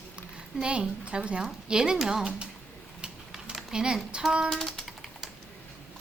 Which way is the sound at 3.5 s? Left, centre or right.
Centre.